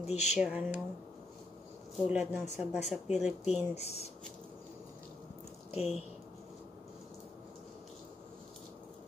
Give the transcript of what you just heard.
Hindi siya ano, tulad ng saba sa Philippines. Okay.